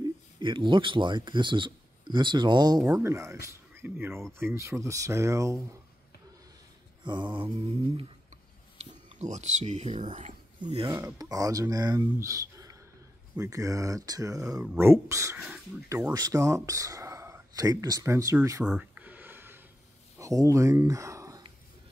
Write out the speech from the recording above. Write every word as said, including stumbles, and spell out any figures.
It looks like this is this is all organized. I mean, you know, things for the sale. Um, let's see here. Yeah, odds and ends. We got uh, ropes, door stops, tape dispensers for holding.